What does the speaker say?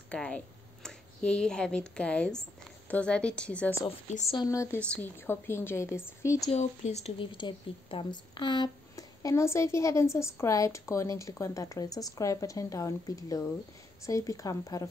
Guy. Here you have it, guys. Those are the teasers of Isono this week. Hope you enjoy this video. Please do give it a big thumbs up. And also, if you haven't subscribed, go on and click on that red subscribe button down below so you become part of